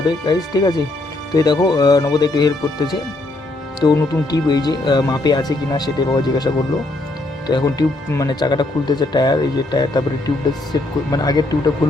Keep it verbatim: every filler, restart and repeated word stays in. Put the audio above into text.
Guys, ঠিক আছে। তো এই দেখো, নবদা একটু হেল্প করতেছে। তো নতুন টিউব এই যে মাপে আছে কি না সেটাই বাবা জিজ্ঞাসা করলো। তো এখন টিউব মানে চাকাটা খুলতেছে, টায়ার, এই যে টায়ার, তারপরে টিউবটা সেট মানে আগের টিউবটা খুল।